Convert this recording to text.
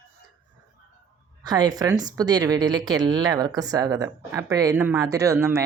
Hi friends, പുതിയൊരു വീഡിയോയിലേക്ക് എല്ലാവർക്കും സ്വാഗതം. അപ്പോഴേ ഇന്ന് മധുരമൊന്നും.